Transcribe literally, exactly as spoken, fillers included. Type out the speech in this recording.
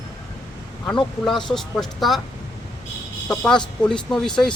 આનો ખુલાસો, સ્પષ્ટતા, તપાસ પોલીસનો વિષય.